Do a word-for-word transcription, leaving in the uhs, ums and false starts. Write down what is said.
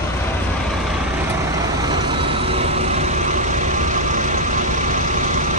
(no speech)